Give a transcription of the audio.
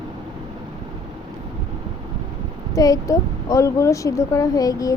তো এই তো ওলগুলো সিদ্ধ করা হয়ে গিয়েছে।